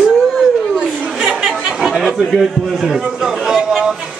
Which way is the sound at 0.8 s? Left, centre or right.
Centre.